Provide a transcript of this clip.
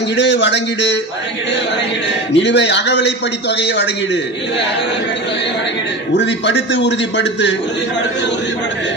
வழங்கிடு, வழங்கிடு. நிலுவை அகவிலைப்படி தொகையை வழங்கிடு. உறுதிப்படுத்து, உறுதிப்படுத்து.